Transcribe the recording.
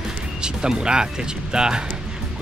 Città murate, città